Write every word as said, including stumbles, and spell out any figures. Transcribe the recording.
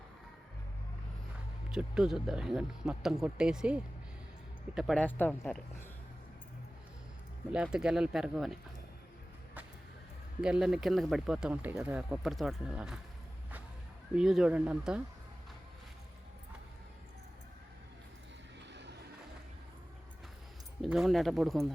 చుట్టూ చూద్దాం, ఇదిగోండి మొత్తం కొట్టేసి ఇట్ట పడేస్తూ ఉంటారు, లేకపోతే గెలలు పెరగవని. గెలన్నీ కిందకి పడిపోతూ ఉంటాయి కదా కొబ్బరి తోటలాగా. వ్యూ చూడండి అంతా. చూడండి ఎట్ట పడుకుందో.